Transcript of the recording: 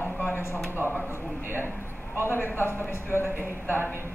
Onkaan, jos halutaan vaikka kuntien valtavirtaistamistyötä kehittää, niin.